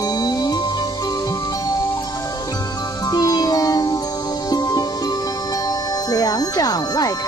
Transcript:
颠，两掌外开。